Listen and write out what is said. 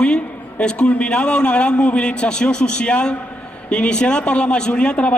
Avui es culminava una gran mobilització social iniciada per la majoria.